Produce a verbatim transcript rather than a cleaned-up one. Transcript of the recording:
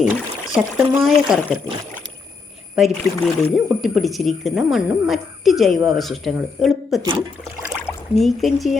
ശക്തമായ കറക്കത്തിൽ പരിപ്പിന്റെ ഇടയിൽ ഒട്ടിപ്പിടിച്ചിരിക്കുന്ന മണ്ണും മറ്റ് ജൈവാവശിഷ്ടങ്ങളും എളുപ്പത്തിൽ നീക്കം ചെയ്യാൻ.